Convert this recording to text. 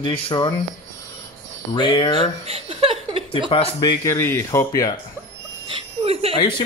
Edition Rare Tipas Bakery Hopia. Ayusin.